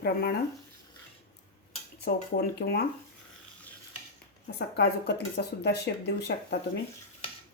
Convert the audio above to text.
प्रमाणे चौकोन किंवा असा काजू कतलीचा सुद्धा शेप देऊ शकता तुम्ही.